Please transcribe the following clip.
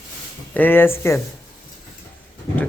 এই আজকের।